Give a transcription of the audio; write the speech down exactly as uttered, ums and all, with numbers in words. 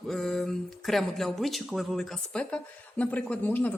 крему для обличчя, коли велика спека, наприклад, можна.